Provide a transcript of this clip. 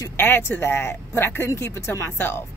Add to that, but I couldn't keep it to myself.